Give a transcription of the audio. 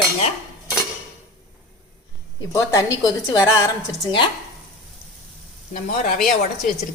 இப்போது தண்ணி கொதித்து வர ஆரம்பிச்சிருச்சுங்க. நம்ம ரவையாக உடச்சி வச்சுருக்க.